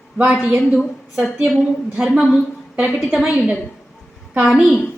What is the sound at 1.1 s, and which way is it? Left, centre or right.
Speech, right.